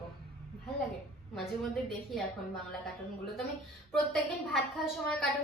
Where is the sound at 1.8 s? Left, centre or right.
Centre.